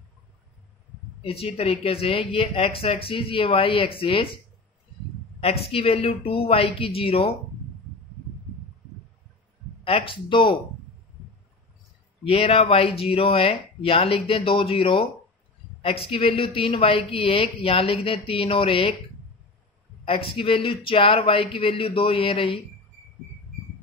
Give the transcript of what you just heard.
इसी तरीके से ये एक्स एक्सिस, ये Y axis, x की वैल्यू 2, वाई की 0, एक्स 2, ये रहा वाई 0 है, यहां लिख दें 2 0, एक्स की वैल्यू 3, वाई की 1, यहां लिख दें 3 और 1, एक्स की वैल्यू 4, वाई की वैल्यू 2, ये रही।